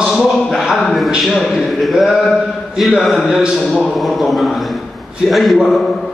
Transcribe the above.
يصلح لحل مشاكل العباد إلى أن يرث الله الأرض ومن عليها في أي وقت.